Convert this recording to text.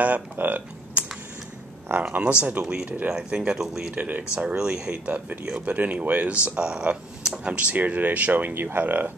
But unless I deleted it, I think I deleted it because I really hate that video. But anyways, I'm just here today showing you how to